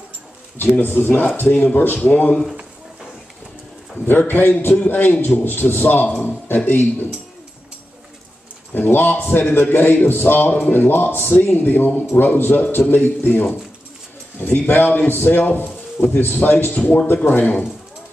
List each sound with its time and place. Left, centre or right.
0.7 s a man's voice: left
3.9 s a man's voice: left
8.7 s a man's voice: left
14.4 s a man's voice: left